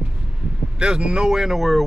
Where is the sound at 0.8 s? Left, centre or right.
Centre.